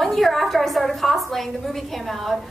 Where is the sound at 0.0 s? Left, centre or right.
Centre.